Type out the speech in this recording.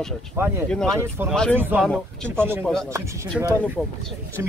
Panie z formacji ZOMO. Czym panu pomóc? Czym panu pomóc? Czy mi